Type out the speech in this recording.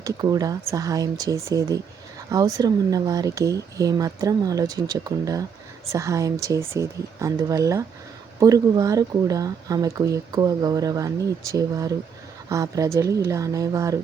కూడా సహాయం చేసేది. అవసరం ఉన్న వారికి ఏమాత్రం ఆలోచించకుండా సహాయం చేసేది. అందువల్ల పొరుగువారు కూడా ఆమెకు ఎక్కువ గౌరవాన్ని ఇచ్చేవారు. ఆ ప్రజలు ఇలా అనేవారు.